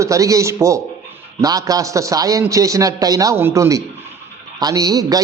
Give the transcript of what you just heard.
తరిగేసి పో, నా కాస్త సాయం చేసినట్టయినా ఉంటుంది అని.